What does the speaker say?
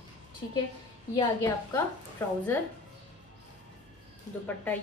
ठीक है। ये आ गया आपका ट्राउज़र, दुपट्टा।